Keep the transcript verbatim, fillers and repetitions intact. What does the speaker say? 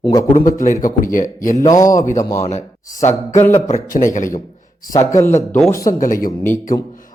உங்க குடும்பத்தில் இருக்கக்கூடிய எல்லா விதமான சகல பிரச்சனைகளையும் சகல தோஷங்களையும் நீக்கும்.